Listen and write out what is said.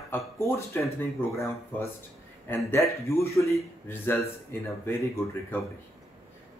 A core strengthening program first, and that usually results in a very good recovery.